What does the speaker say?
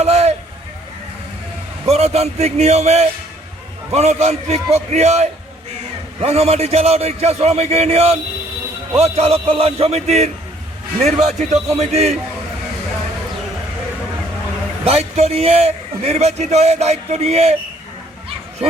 গণতান্ত্রিক নিয়মে, গণতান্ত্রিক প্রক্রিয়ায় রাঙ্গামাটি জেলা অটোরিকশা শ্রমিক ইউনিয়ন ও চালক কল্যাণ সমিতির নির্বাচিত কমিটি দায়িত্ব নিয়ে, নির্বাচিত হয়ে দায়িত্ব নিয়ে।